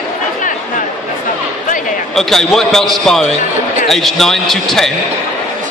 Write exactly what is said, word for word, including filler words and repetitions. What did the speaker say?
Okay, white belt sparring, age nine to ten.